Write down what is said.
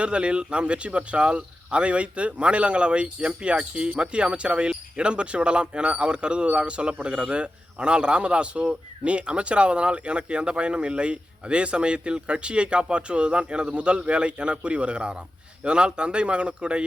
தேர்தலில் நாம் வெற்றி பெற்றால் அதை வைத்து மாநிலங்களவை எம்பியாக்கி மத்திய அமைச்சரவையில் இடம்பெற்று விடலாம் என அவர் கருதுவதாக சொல்லப்படுகிறது. ஆனால் ராமதாசு, நீ அமைச்சராவதனால் எனக்கு எந்த பயனும் இல்லை, அதே சமயத்தில் கட்சியை காப்பாற்றுவதுதான் எனது முதல் வேலை என கூறி வருகிறாராம். இதனால் தந்தை மகனுக்கிடையே